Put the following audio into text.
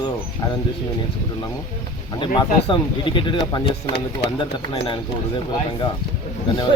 ఆయన చూసి మేము నేర్చుకుంటున్నాము. అంటే మా కోసం డెడికేటెడ్గా పనిచేస్తున్నందుకు అందరి తరఫున ఆయనకు హృదయపూర్వకంగా ధన్యవాదాలు.